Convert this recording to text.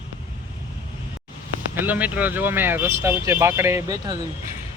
Hello મિત્રો, જો અમે રસ્તા વચ્ચે બાકડે બેઠા છીએ.